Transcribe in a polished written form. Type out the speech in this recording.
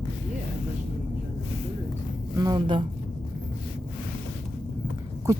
Є, але ж ми вже не виконується. Ну да.